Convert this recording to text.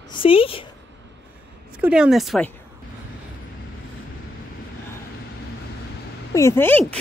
See? Let's go down this way. What do you think?